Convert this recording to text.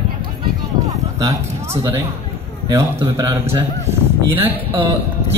Tak, co tady? Jo, to vypadá dobře. Jinak.